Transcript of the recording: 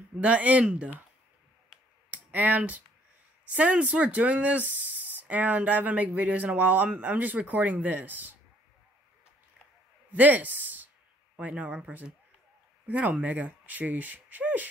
The end. And since we're doing this, and I haven't made videos in a while, I'm just recording this. This. Wait, no, wrong person. We got Omega. Sheesh. Sheesh.